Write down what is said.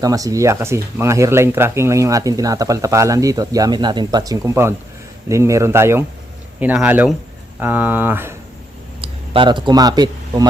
Kamasilya kasi mga hairline cracking lang yung ating tinatapal-tapalan dito at gamit natin patching compound. Then meron tayong hinahalong para kumapit o.